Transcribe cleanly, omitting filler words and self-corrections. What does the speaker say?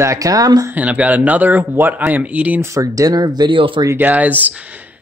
Com, and I've got another what I am eating for dinner video for you guys.